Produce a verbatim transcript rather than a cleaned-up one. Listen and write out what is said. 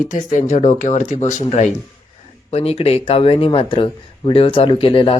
इथेच त्यांच्या डोक्यावरती बसून राहील. पण इकडे काव्याने मात्र व्हिडिओ चालू केलेला.